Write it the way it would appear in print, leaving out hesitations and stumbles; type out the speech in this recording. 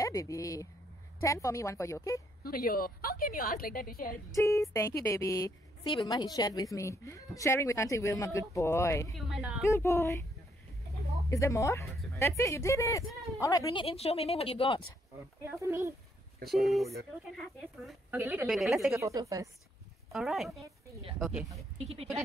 Baby. 10 for me, 1 for you, okay? Yo, how can you ask like that to share? Cheese. Thank you, baby. See, Wilma, he shared with me. Sharing with Auntie Wilma. Good boy. Thank you, my love. Good boy. Is there more? That's it. You did it. All right, bring it in. Show me what you got. And also me. Cheese. You can have this one. Okay, later, Wait, let's take a photo first. All right. Okay. You keep it.